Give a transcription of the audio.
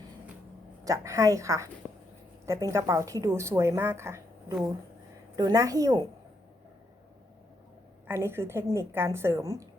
จัดให้ค่ะ แต่เป็นกระเป๋าที่ดูสวยมากค่ะ ดู ดูหน้าหิ้ว อันนี้คือเทคนิคการเสริม